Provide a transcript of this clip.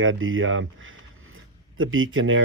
Had the beacon there.